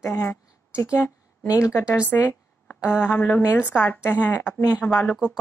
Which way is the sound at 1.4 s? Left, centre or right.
Left.